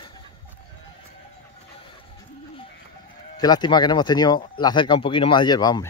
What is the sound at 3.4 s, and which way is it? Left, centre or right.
Speech, centre.